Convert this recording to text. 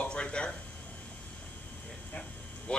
Up right there? Yeah. What